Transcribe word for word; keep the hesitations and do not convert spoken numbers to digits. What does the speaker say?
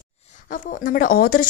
അപ്പോൾ നമ്മുടെ ഓതർ.